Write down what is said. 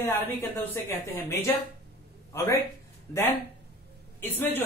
Army के अंदर उसे कहते हैं major. Alright, then इसमें जो